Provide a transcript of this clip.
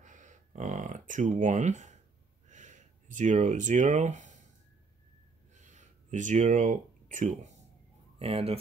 210002. And in